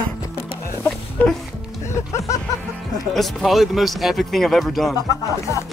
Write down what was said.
That's probably the most epic thing I've ever done.